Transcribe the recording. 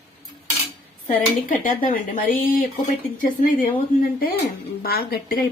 సరే అండి, కట్టేద్దామండి. మరీ ఎక్కువ పెట్టించేసినా ఇది ఏమవుతుందంటే బాగా గట్టిగా.